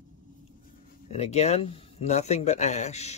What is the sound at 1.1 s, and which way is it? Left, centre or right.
Speech, centre.